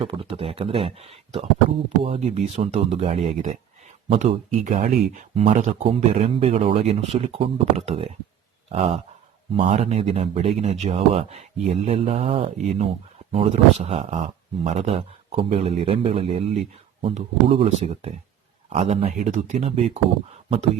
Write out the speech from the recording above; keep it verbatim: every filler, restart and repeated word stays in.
ಪಡುತ್ತದೆ. ಯಾಕಂದರೆ ಇದು ಅಪರೂಪವಾಗಿ ಬೀಸುವಂಥ ಒಂದು ಗಾಳಿಯಾಗಿದೆ ಮತ್ತು ಈ ಗಾಳಿ ಮರದ ಕೊಂಬೆ ರೆಂಬೆಗಳ ಒಳಗೆ ನುಸುಳಿಕೊಂಡು ಬರುತ್ತದೆ. ಆ ಮಾರನೇ ದಿನ ಬೆಳಗಿನ ಜಾವ ಎಲ್ಲೆಲ್ಲ ಏನು ನೋಡಿದ್ರೂ ಸಹ ಆ ಮರದ ಕೊಂಬೆಗಳಲ್ಲಿ, ರೆಂಬೆಗಳಲ್ಲಿ ಎಲ್ಲಿ ಒಂದು ಹುಳುಗಳು ಸಿಗುತ್ತೆ. ಅದನ್ನು ಹಿಡಿದು ತಿನ್ನಬೇಕು ಮತ್ತು.